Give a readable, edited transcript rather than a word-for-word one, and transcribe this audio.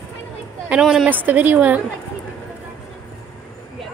I don't want to mess the video up.